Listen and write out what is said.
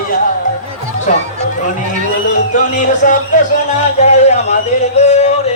শঙ্খধ্বনির উলুধ্বনির শব্দ শোনা যায় আমাদের গোরে।